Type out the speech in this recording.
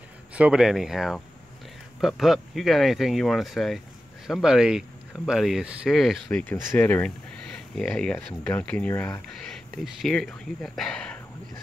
So, but anyhow, Pup Pup, you got anything you want to say? Somebody is seriously considering. Yeah, you got some gunk in your eye. They you got, what is